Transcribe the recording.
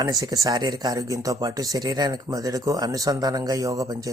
మానసిక శారీరక ఆరోగ్యంతో పాటు శరీరానికి మెదడుకు అనుసంధానంగా యోగా పనిచేస్తుంది.